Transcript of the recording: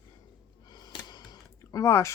Важко.